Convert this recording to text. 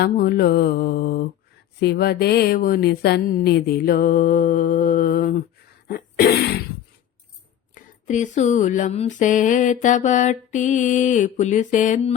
శివదేవుని సన్నిధిలో. త్రిశూలం సేతబట్టి పులిసేన్మ.